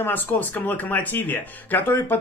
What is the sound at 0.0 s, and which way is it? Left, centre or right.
Speech, left.